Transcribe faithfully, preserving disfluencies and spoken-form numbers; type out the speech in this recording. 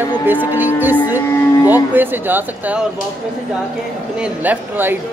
वो बेसिकली इस वॉकवे से जा सकता है और वॉकवे से जाके अपने लेफ़्ट राइट।